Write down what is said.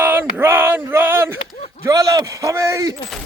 Run run run, জয়লাভ হবেই।